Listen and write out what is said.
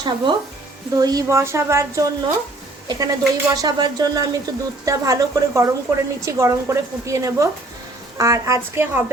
বসাবো। দই বসাবার জন্য এখানে দই বসাবার জন্য আমি একটু দুধটা ভালো করে গরম করে নিচ্ছি, গরম করে ফুটিয়ে নেব। আর আজকে হবে।